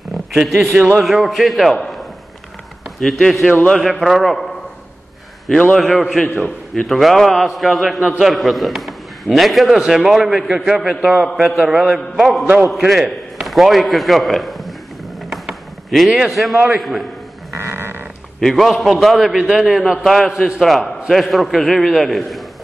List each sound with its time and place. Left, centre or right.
0.1 s a man's voice: centre
3.0 s a man's voice: centre
3.4 s a man's voice: centre
3.7 s a man's voice: centre
5.8 s a man's voice: centre
6.2 s a man's voice: left
6.7 s a man's voice: centre
15.2 s a sound: centre
16.7 s a man's voice: centre
17.5 s a sound: right
18.4 s a man's voice: centre
20.3 s a man's voice: centre